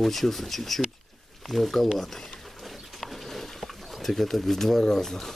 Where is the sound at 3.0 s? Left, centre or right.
Centre.